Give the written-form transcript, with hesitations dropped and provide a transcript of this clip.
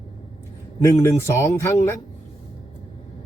112ทั้งนั้น